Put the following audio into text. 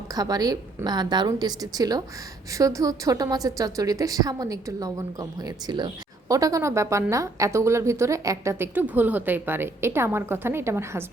খাবারই দারুণ টেস্টি ছিল, শুধু ছোট মাছের চচ্চড়িতে সামান্য একটু লবণ কম হয়েছিল। ওটা কোনো ব্যাপার না, এতগুলোর ভিতরে একটাতে একটু ভুল হতেই পারে। এটা আমার কথা না, এটা আমার হাজব্যান্ড।